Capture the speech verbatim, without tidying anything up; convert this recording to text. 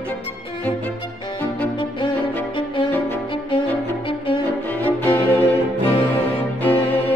(no speech)